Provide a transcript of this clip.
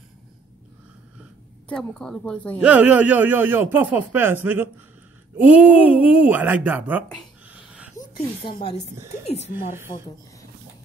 Tell me call the police on you. Yo, yo, yo, yo, yo, puff off pass, nigga. Ooh, ooh, I like that, bro. You think somebody's these motherfuckers.